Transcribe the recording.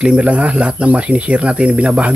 Disclaimer lang ha, lahat ng mga sinishare natin, binabahagi.